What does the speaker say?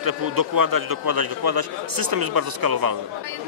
Sklepu dokładać, dokładać, dokładać. System jest bardzo skalowalny.